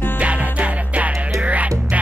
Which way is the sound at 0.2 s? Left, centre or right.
Right.